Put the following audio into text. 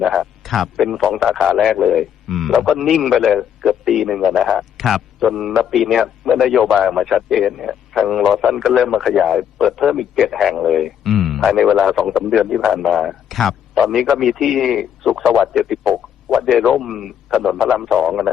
นะฮะ ครับ เป็นสองสาขาแรกเลย อืม แล้วก็นิ่งไปเลยเกือบปีหนึ่งอะนะฮะ ครับ จนณปีเนี้ยเมื่อนโยบายออกมาชัดเจนเนี่ยทางลอสันก็เริ่มมาขยาย เปิดเพิ่มอีก7แห่งเลย อืม ภายในเวลา2-3 เดือนที่ผ่านมา ครับ ตอนนี้ก็มีที่สุขสวัสดิ์76 วัดเดร่มถนนพระราม2นะ